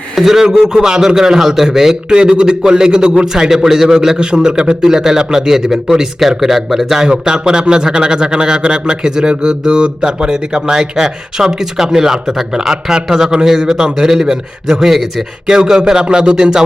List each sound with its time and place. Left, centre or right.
0.2 s speech: centre